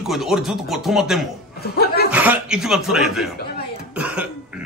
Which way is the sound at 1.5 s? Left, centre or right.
Left.